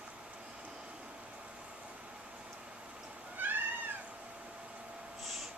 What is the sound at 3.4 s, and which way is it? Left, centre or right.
Cat, right.